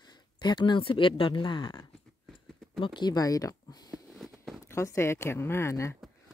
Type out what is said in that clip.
แพ็คหนึ่ง 11 ดอลลาร์ บ่กี่ใบดอก เขาแช่แข็งมานะ